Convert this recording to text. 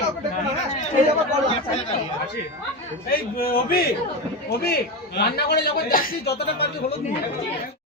এই অভি, অভি, রান্নাঘরে যখন যাচ্ছিস যতটা পারবি হলুদ নিয়ে।